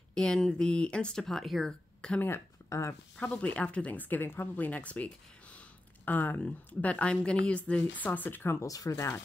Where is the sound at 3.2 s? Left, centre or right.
Centre.